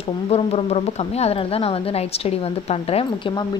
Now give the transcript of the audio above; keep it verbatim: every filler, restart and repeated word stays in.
ரொம்ப ரொம்ப ரொம்ப ரொம்ப கம்மி. அதனால தான் நான் வந்து நைட் ஸ்டடி வந்து பண்ணுறேன். முக்கியமாக.